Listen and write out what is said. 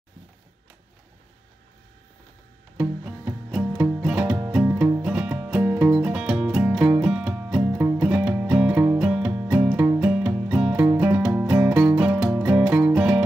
(no speech)